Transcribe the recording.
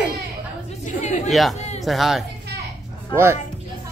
Yeah, say hi. What?